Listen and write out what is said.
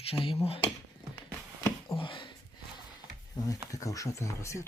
Включаємо. О. Ось така вшата розетка.